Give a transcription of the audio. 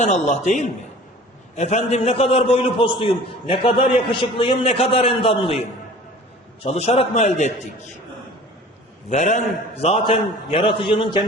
Allah değil mi? Efendim ne kadar boylu postluyum, ne kadar yakışıklıyım, ne kadar endamlıyım. Çalışarak mı elde ettik? Veren zaten yaratıcının kendisi.